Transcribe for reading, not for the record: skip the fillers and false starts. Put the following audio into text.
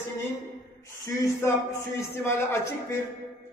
Suistimale açık bir.